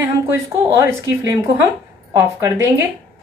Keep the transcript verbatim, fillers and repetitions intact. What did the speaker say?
हमको इसको और इसकी फ्लेम को हम ऑफ कर देंगे।